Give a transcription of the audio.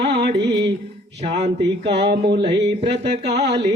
నాడి శాంతి కాములై బ్రతకాలి.